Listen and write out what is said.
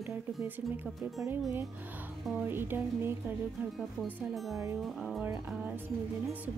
उधर तो मशीन में कपड़े पड़े हुए हैं और इधर मैं कर रही हूँ घर का पोछा लगा रही हूँ। और आज मुझे ना सुबह।